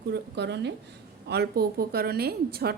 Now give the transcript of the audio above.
অল্প উপকরণে।